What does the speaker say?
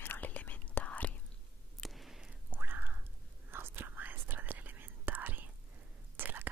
Meno alle elementari. Una nostra maestra delle elementari ce la.